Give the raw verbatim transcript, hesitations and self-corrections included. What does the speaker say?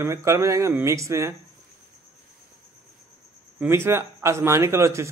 में कलर में जाएंगे मिक्स में, मिक्स में आसमानी कलर चूज।